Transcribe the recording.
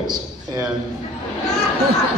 And.